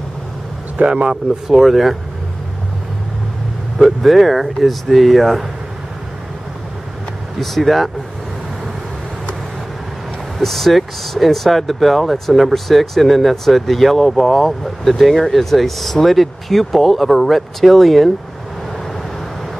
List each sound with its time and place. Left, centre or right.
0.7 s speech: right
1.5 s speech: centre
3.7 s speech: centre
7.3 s speech: centre
10.4 s speech: centre